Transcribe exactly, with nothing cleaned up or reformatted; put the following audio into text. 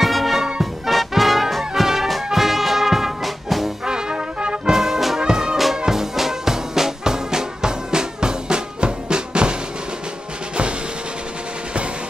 (no speech)